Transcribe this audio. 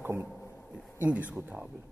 Indiskutabel.